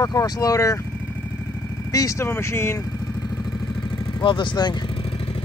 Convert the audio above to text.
Workhorse loader, beast of a machine. Love this thing.